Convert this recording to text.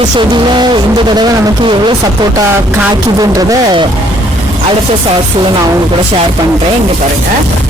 செடியில் இந்த தடவை நமக்கு எவ்வளோ சப்போட்டா காய்க்குதுன்றத அடுத்த ஷார்ட்ஸில் நான் உங்க கூட ஷேர் பண்ணுறேன். இங்கே பாருங்கள்.